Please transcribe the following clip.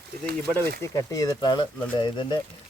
ഇത് ഇവിടെ വെച്ച് കട്ട് ചെയ്തിട്ടാണ് ഇതിന്റെ.